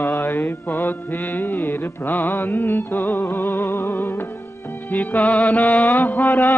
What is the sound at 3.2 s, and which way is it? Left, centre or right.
Music, left.